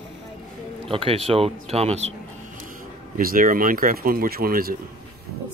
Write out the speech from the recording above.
Okay, so Thomas, is there a Minecraft one? Which one is it?